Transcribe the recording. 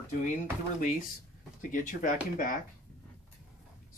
Doing the release to get your vacuum back.